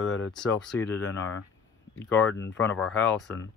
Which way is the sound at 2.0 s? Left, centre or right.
Centre.